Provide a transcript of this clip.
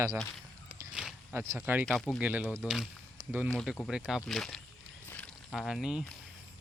असा आज सकाळी कापूक गेलेलो, दोन दोन मोठे कोपरे कापलेत आणि.